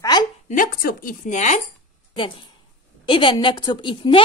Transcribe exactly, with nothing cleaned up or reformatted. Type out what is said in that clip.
نفعل؟ نكتب اثنان. إذا نكتب اثنان.